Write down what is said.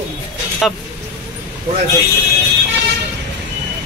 थोड़ा।